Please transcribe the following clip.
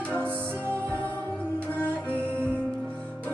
Jag somna in.